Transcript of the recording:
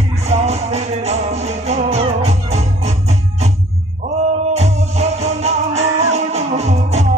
સાથે રાખજો. ઓ સપના.